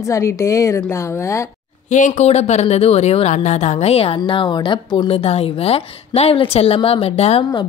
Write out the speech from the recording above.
ஆடிட்டே இருந்தா அவ. என் கூட பிறந்தது ஒரே ஒரு அண்ணா தாங்க. என் அண்ணாவோட பொண்ணு தான் இவ. நான் இவளை செல்லமாக மேடம்.